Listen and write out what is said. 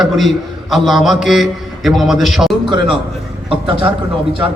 করি আল্লাহ আমাকে এবং আমাদের স্মরণ করে না, অত্যাচার করে না, অবিচার।